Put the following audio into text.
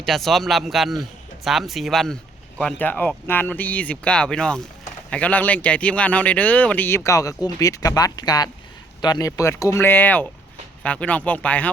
จะซ้อมรำกัน 3-4 วัน ก่อนจะออกงานวันที่ 29 พี่น้อง ให้กำลังแรงใจทีมงานเฮาเด้อ วันที่ 29 กับกลุ่มปิดกับบัตรกาด ตอนนี้เปิดกลุ่มแล้ว ฝากพี่น้องป้องปายเฮา